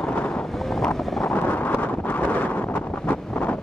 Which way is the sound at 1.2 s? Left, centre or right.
Left.